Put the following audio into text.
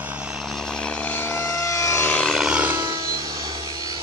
(no speech)